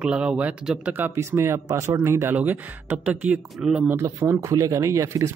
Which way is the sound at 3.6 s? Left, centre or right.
Centre.